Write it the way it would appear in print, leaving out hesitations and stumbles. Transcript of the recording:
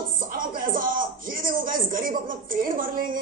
सारा पैसा। ये देखो गाइस, गरीब अपना पेट भर लेंगे।